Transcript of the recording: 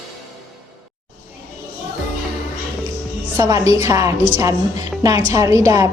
สวัสดีค่ะ ดิฉัน นางชาริดา